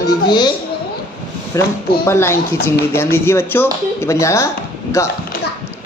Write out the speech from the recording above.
दीजिए, फिर हम ऊपर लाइन खींचेंगे। ध्यान दीजिए बच्चों, ये बन जाएगा ग।